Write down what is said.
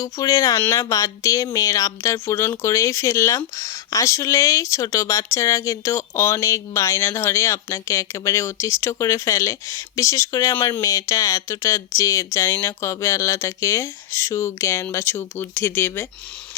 দুপুরে রান্না বাদ দিয়ে মেয়ের আবদার পূরণ করেই ফেললাম। আসলেই ছোট বাচ্চারা কিন্তু অনেক বায়না ধরে, আপনাকে একেবারে অতিষ্ঠ করে ফেলে। বিশেষ করে আমার মেয়েটা এতটা জেদ, জানি না কবে আল্লাহ তাকে সুজ্ঞান বা সুবুদ্ধি দেবে।